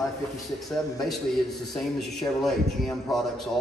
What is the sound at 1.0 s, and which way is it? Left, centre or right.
A man's voice, centre.